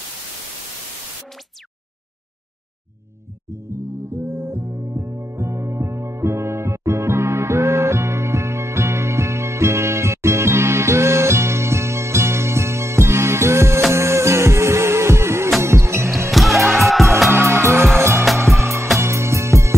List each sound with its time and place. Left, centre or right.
3.6 s music: right
16.3 s music: centre
17.3 s music: right
18.2 s music: centre
18.6 s music: right